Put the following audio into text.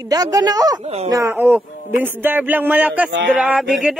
Daga na oh. Na oh, Vince Darb lang malakas. Grabe gid.